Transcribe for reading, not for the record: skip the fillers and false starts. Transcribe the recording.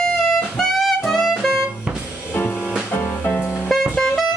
(no speech)